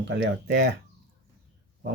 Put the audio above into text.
ก็แล้วแต่